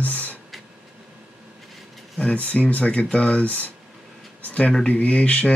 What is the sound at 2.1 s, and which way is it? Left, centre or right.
Speech, left.